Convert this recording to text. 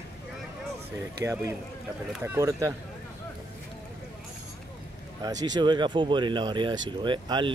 Se le queda muy la pelota corta. Así se juega fútbol en la barriada de Siloé.